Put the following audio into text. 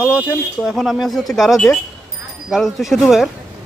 ভালো আছেন। তো এখন আমি আছি হচ্ছে গ্যারাজে, গ্যারাজ হচ্ছে সেতু ভাইয়ের।